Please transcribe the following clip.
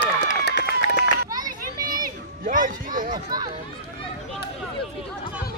Ja, ich ja.